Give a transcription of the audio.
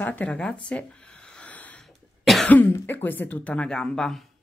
Guardate ragazze, e questa è tutta una gamba.